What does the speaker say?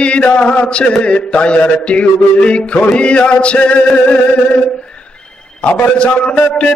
আছে, tyre tube leak হইয়াছে। আবার সামনে।